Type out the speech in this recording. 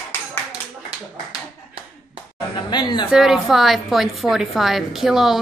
35.45 kilos.